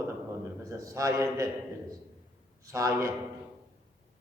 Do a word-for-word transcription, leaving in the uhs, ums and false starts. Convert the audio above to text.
Kullanıyoruz. Mesela sayende deriz. Saye.